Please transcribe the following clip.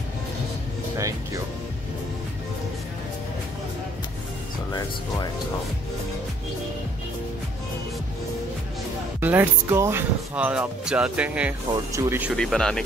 Thank you. So let's go at home. Let's go. और अब जाते हैं और चूरी शूरी बनाने।